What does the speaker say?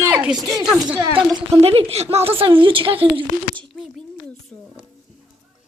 Yapıyorsun? Tamam bebeğim. Ama Altan sen video çekerken video çekmeyi bilmiyorsun.